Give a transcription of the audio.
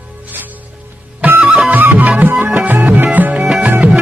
(no speech)